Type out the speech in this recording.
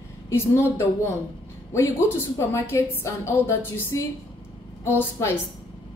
It's not the one. When you go to supermarkets and all that, you see allspice.